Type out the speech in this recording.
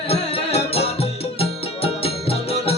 বাড়ি।